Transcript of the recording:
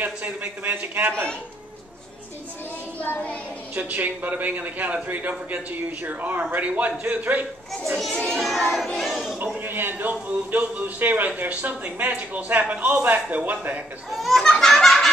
Have to say to make the magic happen? Cha-ching, bada bing, on the count of three. Don't forget to use your arm. Ready? 1, 2, 3. Cha-ching, bada bing. Open your hand. Don't move. Don't move. Stay right there. Something magical's happened. All back there. What the heck is this?